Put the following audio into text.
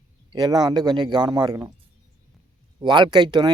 இதெல்லாம் வந்து கொஞ்சம் கவனமாக இருக்கணும். வாழ்க்கை துணை.